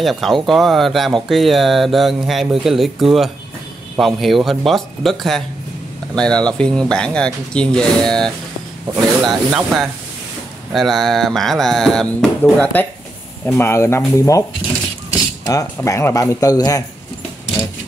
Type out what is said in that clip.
Nhập khẩu có ra một cái đơn 20 cái lưỡi cưa vòng hiệu Heinbos Đức ha. Này là phiên bản chuyên về vật liệu là inox ha. Đây là mã là Duratec M51. Đó, bản là 34 ha. Đây.